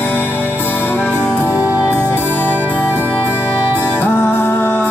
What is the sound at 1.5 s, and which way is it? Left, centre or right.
Music, right.